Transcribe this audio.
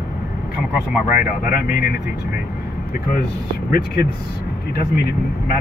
come across on my radar. They don't mean anything to me because rich kids, it doesn't mean matter.